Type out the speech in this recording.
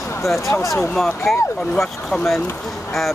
The Tulse Hill Market on Rush Common.